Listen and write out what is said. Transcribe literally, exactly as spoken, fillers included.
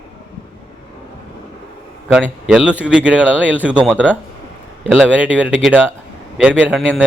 ಕಾಣಿ, ಎಲ್ಲೂ ಸಿಗದಿ ಗಿಡಗಳೆಲ್ಲ ಎಲ್ಲಿ ಸಿಗ್ತಾವೆ ಮಾತ್ರ. ಎಲ್ಲ ವೆರೈಟಿ ವೆರೈಟಿ ಗಿಡ, ಬೇರೆ ಬೇರೆ ಹಣ್ಣಿನ.